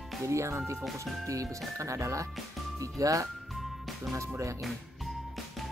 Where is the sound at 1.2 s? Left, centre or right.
Right.